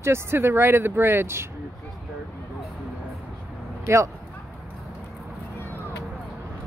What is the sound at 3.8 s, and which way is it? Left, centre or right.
Speech, right.